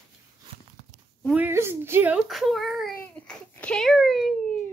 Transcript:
Where's Joe Carey?